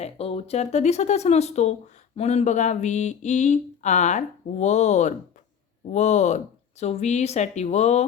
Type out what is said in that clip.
अ उच्चार तर दिसतच नसतो, म्हणून बघा VER verb, verb. So व्हीसाठी व.